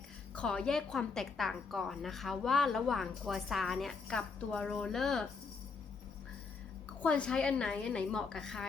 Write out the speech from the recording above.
ขอแยกความแตกต่างก่อนนะคะว่าระหว่างกัวซาเนี่ยกับตัว roller ควรใช้อันไหนอันไหนเหมาะกับใคร